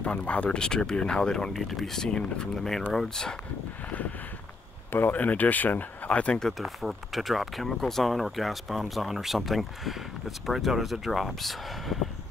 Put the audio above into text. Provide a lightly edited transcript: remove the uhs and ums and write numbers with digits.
On how they're distributed and how they don't need to be seen from the main roads. But in addition, I think that they're for to drop chemicals on or gas bombs on or something that spreads out as it drops.